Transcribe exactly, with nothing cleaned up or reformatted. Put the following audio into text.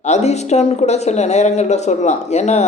அதிர்ஷ்டம்னு கூட சில நேரங்களில் சொல்லலாம். ஏன்னா.